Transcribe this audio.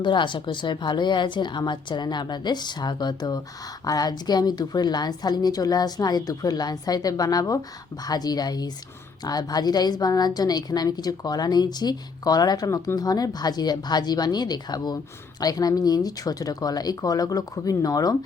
বন্ধুরা, আশা করি সবাই ভালোই আছেন। আমার চ্যানেলে আপনাদের স্বাগত। আর আজকে আমি দুপুরের লাঞ্চ থালি নিয়ে চলে আসলাম। আজ দুপুরের লাঞ্চ থালিতে বানাবো ভাজি রাইস। আর ভাজি রাইস বানানোর জন্য এখানে আমি কিছু কলা নিয়েছি। কলার একটা নতুন ধরনের ভাজি ভাজি বানিয়ে দেখাবো। আর এখানে আমি নিয়ে নিয়েছি ছোটো ছোটো কলা। এই কলাগুলো খুবই নরম।